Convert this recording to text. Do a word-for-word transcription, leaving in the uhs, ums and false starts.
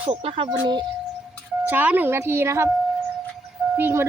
หกนะครับวันนี้ ช้าหนึ่งนาทีนะครับ วิ่งมา